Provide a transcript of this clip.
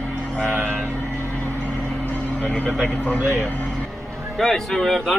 And then we can take it from there. Okay, so we are done.